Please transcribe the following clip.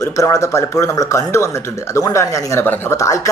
ഒരു പ്രവണത പലപ്പോഴും നമ്മൾ കണ്ടുവന്നിട്ടുണ്ട്. അതുകൊണ്ടാണ് ഞാനിങ്ങനെ പറഞ്ഞത്. അപ്പോൾ